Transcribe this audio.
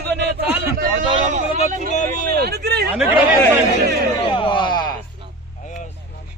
అనుగ్రహించండి.